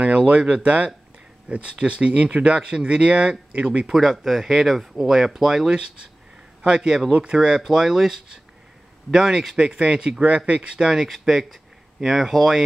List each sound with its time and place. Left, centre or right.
0.3 s speech: right
3.8 s speech: centre